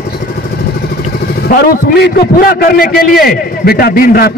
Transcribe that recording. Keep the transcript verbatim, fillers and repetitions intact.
और उस उम्मीद को पूरा करने के लिए बेटा दिन रात।